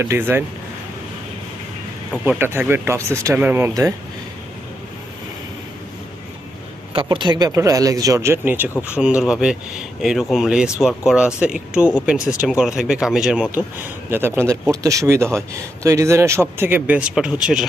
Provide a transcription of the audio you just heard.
Design. উপরটা থাকবে top সিস্টেমের মধ্যে, কাপড় থাকবে আপনার অ্যালেক্স জর্জেট, নিচে খুব সুন্দরভাবে এইরকম লেস ওয়ার্ক করা আছে, একটু ওপেন সিস্টেম করা থাকবে কামিজের মতো, যাতে আপনাদের পরতে সুবিধা হয়। তো এই ডিজাইনের সব থেকে বেস্ট পার্ট হচ্ছে এটার।